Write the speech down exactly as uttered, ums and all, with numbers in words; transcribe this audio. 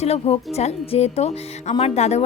ছিল ভোগ চাল, যেহেতু আমার দাদা।